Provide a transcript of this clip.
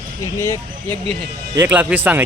इसमें 1.20 है. 1,20,000 सांगायची.